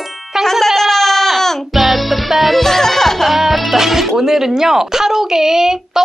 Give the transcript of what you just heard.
강사자랑! 따따따따따. 오늘은요, 타로계의